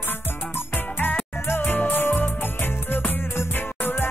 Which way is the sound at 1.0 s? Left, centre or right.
Left.